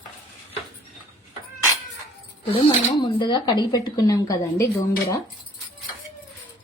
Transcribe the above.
ఇప్పుడు మనము ముందుగా కడిగి పెట్టుకున్నాం కదండి గోంగూర.